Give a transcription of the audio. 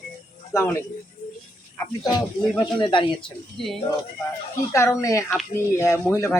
আসসালামু আলাইকুম। আপনি তো নির্বাচনে দাঁড়িয়েছেন, তো কি কারণে আপনি মহিলা?